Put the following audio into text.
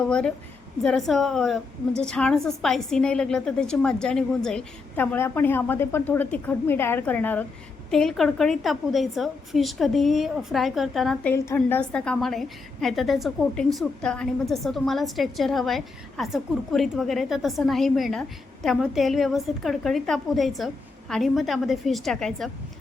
वर जर असं म्हणजे छान असं स्पायसी नाही लागलं तर त्याची मज्जा निघून जाईल. त्यामुळे आपण ह्यामध्ये पण थोडं तिखट मीठ ॲड करणार आहोत. तेल कडकडीत तापू द्यायचं. फिश कधीही फ्राय करताना तेल थंड असता कामा नये, नाहीतर त्याचं कोटिंग सुटतं आणि मग जसं तुम्हाला स्ट्रेक्चर हवं आहे असं कुरकुरीत वगैरे तर तसं नाही मिळणार. त्यामुळे तेल व्यवस्थित कडकडीत तापू द्यायचं आणि मग त्यामध्ये फिश टाकायचं.